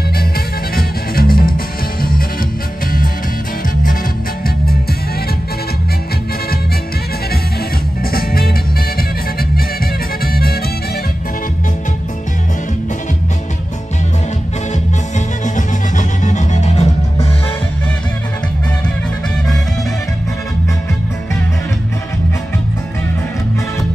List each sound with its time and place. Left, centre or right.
0.7 s music: left
8.0 s music: left
15.1 s music: left